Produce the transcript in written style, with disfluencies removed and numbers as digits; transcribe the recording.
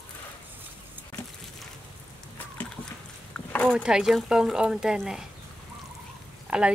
អូយត្រីយើងពងល្អមែនតើណែឥឡូវ។